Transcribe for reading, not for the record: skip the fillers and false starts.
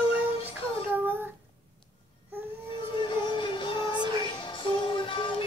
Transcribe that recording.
Sorry.